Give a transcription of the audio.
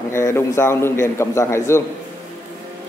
Nghề Đông Giao, Lương Điền, Cẩm Giàng, Hải Dương.